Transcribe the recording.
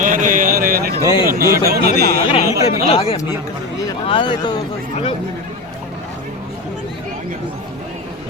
అరే.